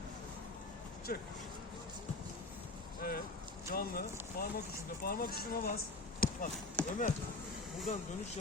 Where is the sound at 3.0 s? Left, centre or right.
Left.